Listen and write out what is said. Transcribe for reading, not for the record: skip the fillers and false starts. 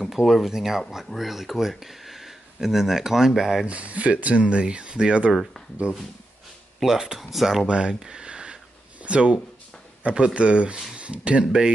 Can pull everything out like really quick. And then that Kleinbag fits in the left saddlebag. So I put the tent base.